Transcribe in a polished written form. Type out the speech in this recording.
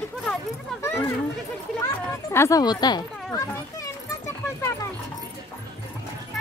ऐसा होता है।